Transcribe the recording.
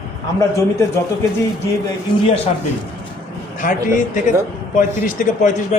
আমরা জমিতে যত কেজি ইউরিয়া সার দিই, 30 থেকে 35 থেকে 35।